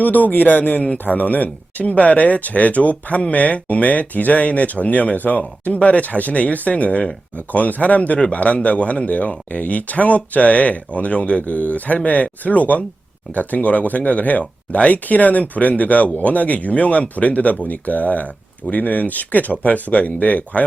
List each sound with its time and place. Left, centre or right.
0.0 s speech: left